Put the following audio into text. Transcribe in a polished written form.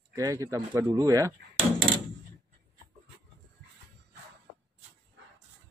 Oke, kita buka dulu ya.